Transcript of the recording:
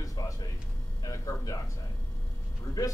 Phosphate and the carbon dioxide. Rubisco.